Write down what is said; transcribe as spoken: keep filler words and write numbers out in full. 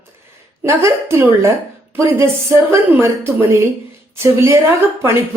நகரத்தில் உள்ள புனித செர்வன் மருத்துவமனையில் செவிலியராக பணிபுரி.